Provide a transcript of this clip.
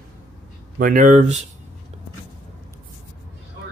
My nerves.